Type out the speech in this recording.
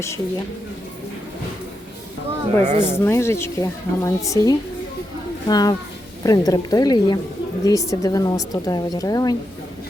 Ще є. Без знижечки гаманці. Принт рептилії 299 гривень.